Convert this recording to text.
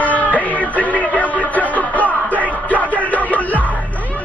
Hands in the air, we testify. Thank God that I'm alive.